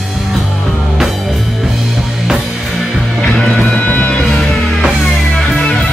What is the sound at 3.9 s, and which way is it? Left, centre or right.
Music, left.